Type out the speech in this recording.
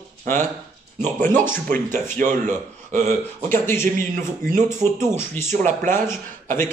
Hein? Non, ben non, je suis pas une tafiole. Regardez, j'ai mis une autre photo où je suis sur la plage avec